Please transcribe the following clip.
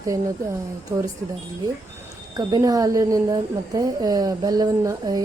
ತೋರಿಸ್ತಿದ್ದಾರೆ ಇಲ್ಲಿ. ಕಬ್ಬಿನ ಹಾಲಿನಿಂದ ಮತ್ತೆ ಬೆಲ್ಲವನ್ನು.